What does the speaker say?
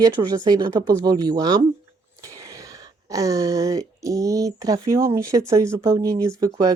Wieczór, że sobie na to pozwoliłam. I trafiło mi się coś zupełnie niezwykłego.